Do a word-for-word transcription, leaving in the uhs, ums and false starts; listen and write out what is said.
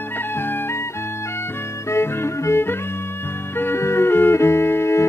(no speech)